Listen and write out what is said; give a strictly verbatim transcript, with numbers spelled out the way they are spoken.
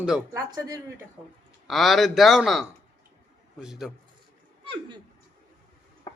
দাও। লাচ্চা দিয়ে রুটিটা খাও। আরে দাও না, বুঝি দাও।